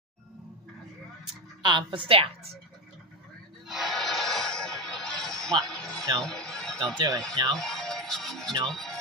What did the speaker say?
What's that? What? No. Don't do it. No. No.